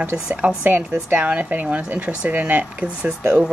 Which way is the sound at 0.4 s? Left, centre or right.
Right.